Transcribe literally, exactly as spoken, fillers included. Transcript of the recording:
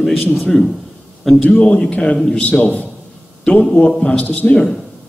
Information through and do all you can yourself. Don't walk past a snare.